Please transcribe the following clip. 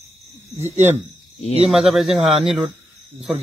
एमआ जाबाय जोंहा निलुत।